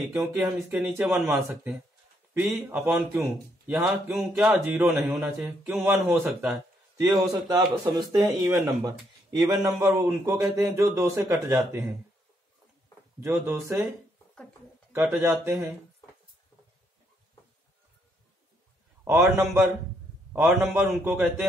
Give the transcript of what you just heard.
क्योंकि हम इसके नीचे 1 मान सकते हैं। P upon Q, यहाँ Q क्या जीरो नहीं होना चाहिए, Q 1 हो सकता है। तो ये हो सकता है, आप समझते हैं even number. Even number उनको कहते हैं जो 2 से कट जाते हैं, जो 2 से कट जाते हैं। ऑड नंबर उनको कहते हैं।